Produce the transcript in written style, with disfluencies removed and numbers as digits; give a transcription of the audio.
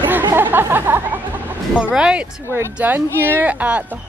All right, we're done here at the